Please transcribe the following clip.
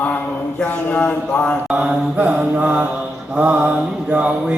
Janataṃ sanatthañca